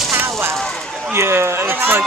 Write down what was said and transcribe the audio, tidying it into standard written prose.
Powwow. Yeah, it's like.